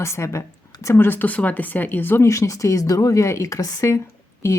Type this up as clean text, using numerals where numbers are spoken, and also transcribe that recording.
На себе. Це може стосуватися і зовнішності, і здоров'я, і краси, і